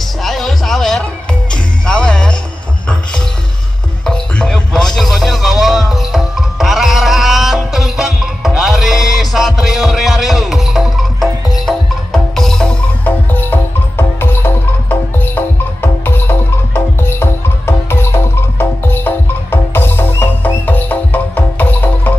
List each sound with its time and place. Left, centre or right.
0.2 s music: centre
13.0 s music: left